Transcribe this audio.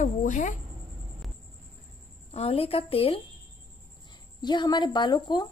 वो है आंवले का तेल। यह हमारे बालों को